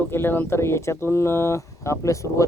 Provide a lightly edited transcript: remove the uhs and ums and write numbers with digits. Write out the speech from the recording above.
केल्यानंतर याच्यातून आपल्या सुरुवात.